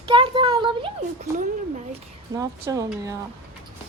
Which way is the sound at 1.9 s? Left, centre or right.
Centre.